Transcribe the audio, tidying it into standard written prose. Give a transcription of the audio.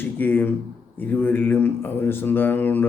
ഇരുവരിലും അവന് സന്താനങ്ങളുണ്ടാ.